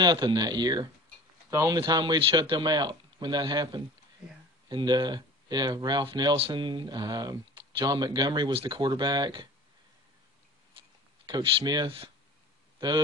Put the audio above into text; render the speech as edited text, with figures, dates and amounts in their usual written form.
Nothing that year. The only time we'd shut them out when that happened. Yeah. And, yeah, Ralph Nelson, John Montgomery was the quarterback, Coach Smith.